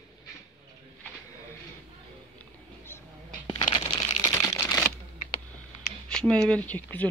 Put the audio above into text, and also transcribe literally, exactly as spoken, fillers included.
Şu meyveli kek güzel.